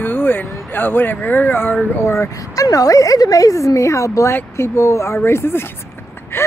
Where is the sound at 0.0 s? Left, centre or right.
Left.